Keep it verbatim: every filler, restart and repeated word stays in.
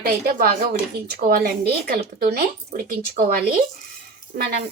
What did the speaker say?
అయితే బాగా ఉడికించుకోవాలండి, కలుపుతూనే ఉడికించుకోవాలి మనం.